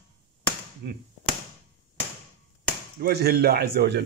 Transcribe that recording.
لوجه الله عز وجل.